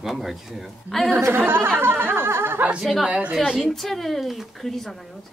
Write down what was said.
그만 밝히세요. 아니, 근데 그게 아니라요. 관심 있나요, 제가 인체를 그리잖아요.